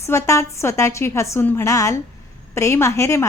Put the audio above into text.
स्वतःच स्वतःची हसून म्हणाल, प्रेम आहे रे.